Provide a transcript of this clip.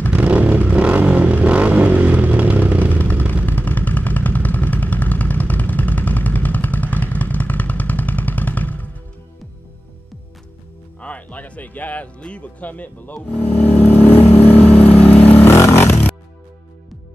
All right, like I said, guys, leave a comment below.